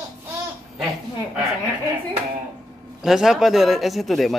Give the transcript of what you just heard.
Rasa apa deh es itu deh?